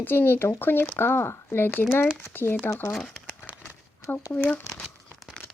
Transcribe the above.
레진이 좀 크니까 레진을 뒤에다가 하고요.